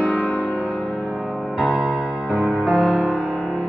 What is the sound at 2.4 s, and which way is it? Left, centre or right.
Music, centre.